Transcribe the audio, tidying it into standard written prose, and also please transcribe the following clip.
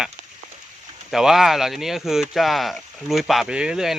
แต่ว่าหลังจากนี้ก็คือจะลุยป่าไปเรื่อยๆ